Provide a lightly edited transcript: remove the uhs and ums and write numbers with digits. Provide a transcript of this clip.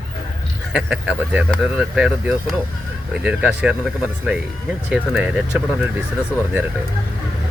അപ്പോൾ ചേട്ടന്റെ ഒരു റിട്ടയർഡ് ഉദ്യോഗസ്ഥനോ വലിയൊരു കാശുകാരനൊക്കെ മനസ്സിലായി. ഞാൻ ചേട്ടനെ രക്ഷപ്പെടാനൊരു ബിസിനസ് പറഞ്ഞു തരട്ടെ.